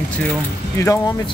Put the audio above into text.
To. You don't want me to?